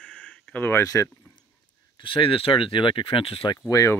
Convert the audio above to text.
Otherwise, to say that it started at the electric fence is like way over.